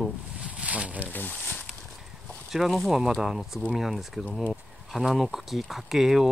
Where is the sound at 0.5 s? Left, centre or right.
Right.